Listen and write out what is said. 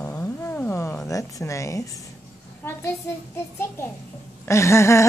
Oh, that's nice. Well, this is the chicken.